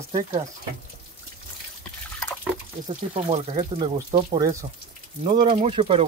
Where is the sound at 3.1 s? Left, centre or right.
Right.